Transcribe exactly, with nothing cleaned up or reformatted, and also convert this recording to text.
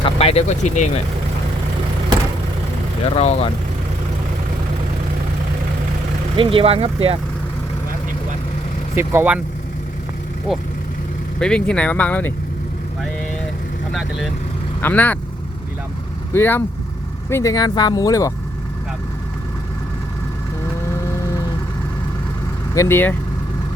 ขับไปเดี๋ยวก็ชินเองเลย เดี๋ยวรอก่อน วิ่งกี่วันครับเสีย ประมาณสิบวัน สิบกว่าวัน โอ้ ไปวิ่งที่ไหนมาบ้างแล้วนี่ ไปอำนาจเจริญ อำนาจ บุรีรัมย์ บุรีรัมย์วิ่งแต่งานฟาร์มหมูเลยบ่ ครับ อืมเงินดีไหม